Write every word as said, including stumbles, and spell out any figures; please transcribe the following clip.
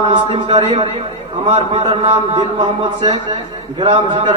মুসলিম করিম, আমার পিতার নাম দিল মোহাম্মদ শেখ, গ্রাম ঝিকার।